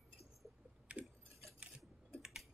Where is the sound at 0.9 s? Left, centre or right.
Right.